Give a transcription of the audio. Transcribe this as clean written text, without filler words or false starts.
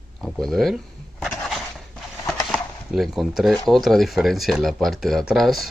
Como puede ver, le encontré otra diferencia en la parte de atrás.